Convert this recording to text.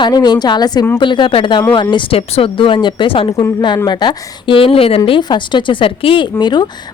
కానీ నేను చాలా సింపుల్గా పెడదాము, అన్ని స్టెప్స్ వద్దు అని చెప్పేసి అనుకుంటున్నాను అనమాట. ఏం లేదండి, ఫస్ట్ వచ్చేసరికి మీరు